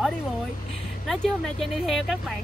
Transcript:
Đi bụi. Nói chứ hôm nay Trang đi theo các bạn.